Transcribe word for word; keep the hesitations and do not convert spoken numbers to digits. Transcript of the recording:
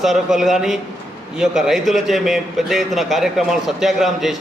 రాస్తారోకోలు కానీ ఈ యొక్క రైతులచే మేము పెద్ద ఎత్తున కార్యక్రమాలు సత్యాగ్రహం చేసి.